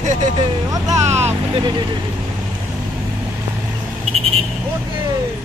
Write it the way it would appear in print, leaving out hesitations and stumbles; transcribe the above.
Mantap. Oke.